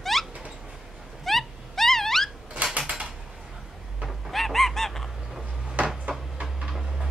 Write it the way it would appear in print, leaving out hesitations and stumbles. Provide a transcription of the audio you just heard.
(no speech)